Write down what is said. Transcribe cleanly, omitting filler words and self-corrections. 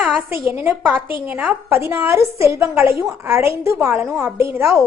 ஆசை என்னன்னு பார்த்தீங்கன்னா 16 செல்வங்களையும் அடைந்து வாழணும் அப்படின்னு தான்.